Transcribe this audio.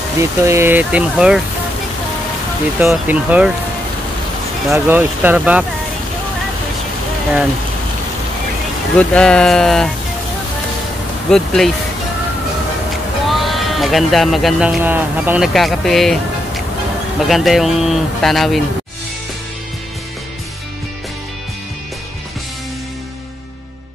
Dito eh Tim Hortons. Dito Tim Hortons. Bago Starbucks. Ayan. Good place. Magandang habang nagkakape, maganda yung tanawin.